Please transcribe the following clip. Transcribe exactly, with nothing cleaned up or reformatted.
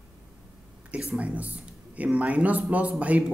X minus. ଏ minus plus ଭାଇ।